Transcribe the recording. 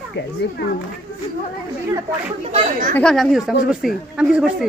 আমি কিছু করছি, আমি কিছু করছি।